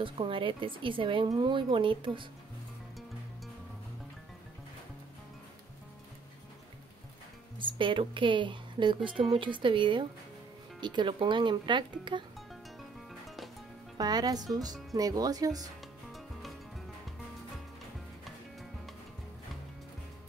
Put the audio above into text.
Con aretes y se ven muy bonitos. Espero que les guste mucho este video y que lo pongan en práctica para sus negocios.